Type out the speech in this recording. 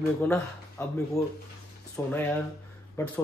मेरे को ना अब मेरे को सोना यार, बट।